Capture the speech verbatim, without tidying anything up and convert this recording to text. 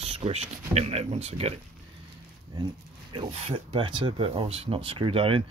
Squished in there. Once I get it in, it'll fit better, but obviously not screwed that in.